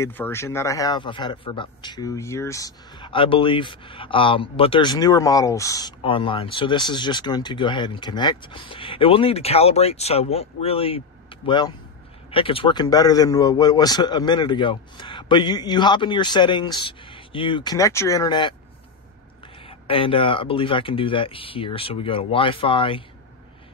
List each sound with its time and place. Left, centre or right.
0.0 s speech: centre
19.6 s speech: centre